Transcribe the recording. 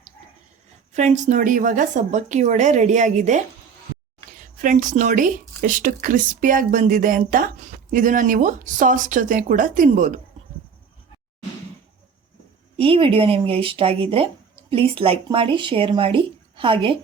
Friends, ನೋಡಿ, ಇವಾಗ ಸಬ್ಬಕ್ಕಿ ವಡೆ ರೆಡಿಯಾಗಿದೆ. ಫ್ರೆಂಡ್ಸ್, ನೋಡಿ ಎಷ್ಟು ಕ್ರಿಸ್ಪಿಯಾಗಿ ಬಂದಿದೆ ಅಂತ. ಇದನ್ನು ನೀವು ಸಾಸ್ ಜೊತೆ ಕೂಡ ತಿನ್ಬೋದು. ಈ ವಿಡಿಯೋ ನಿಮಗೆ ಇಷ್ಟ ಆಗಿದ್ದರೆ ಪ್ಲೀಸ್ ಲೈಕ್ ಮಾಡಿ, ಶೇರ್ ಮಾಡಿ, ಹಾಗೆ.